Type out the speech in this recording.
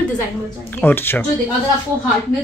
Design मिल जाएंगे। अच्छा। जो अगर आपको हार्ट में।